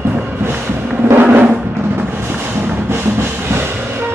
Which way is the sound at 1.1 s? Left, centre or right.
Right.